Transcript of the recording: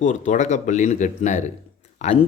ஒரு தொடக்கப்பள்ளின்னு கட்டினார்.